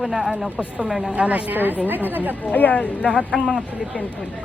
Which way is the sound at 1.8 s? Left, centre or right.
Right.